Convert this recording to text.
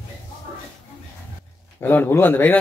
ගලවන්න පුළුවන්ද බැරි?